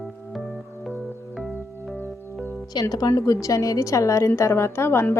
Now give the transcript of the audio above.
చింతపండు గుజ్జు అనేది చల్లారిన తర్వాత 1.